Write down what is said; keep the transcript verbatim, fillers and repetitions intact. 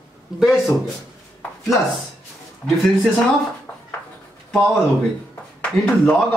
Base हो गया, plus differentiation of power हो गई, इंटू लॉग।